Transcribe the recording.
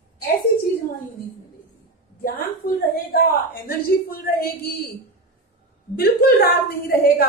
ऐसी चीज वहां यूनिक मिलेगी। ज्ञान फुल रहेगा, एनर्जी फुल रहेगी, बिल्कुल राग नहीं रहेगा।